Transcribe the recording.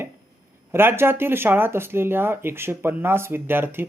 राज्यातील शाळात असलेल्या 150 विद्यार्थी.